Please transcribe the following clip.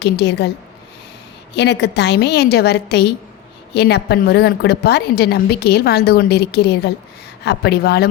இருக்கின்றீர்கள். எனக்கு தாய்மை என்ற வரத்தை என் அப்பன் முருகன் கொடுப்பார் என்ற நம்பிக்கையில் வாழ்ந்து கொண்டிருக்கிறீர்கள். அப்படி வாழும்.